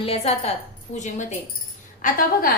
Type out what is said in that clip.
जातात पूजेमध्ये. आता बघा.